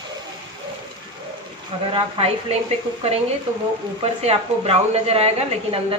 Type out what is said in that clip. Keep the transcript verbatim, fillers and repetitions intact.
अगर आप high flame पे कुक करेंगे तो वो ऊपर से आपको ब्राउन नज़र आएगा, लेकिन अंदर।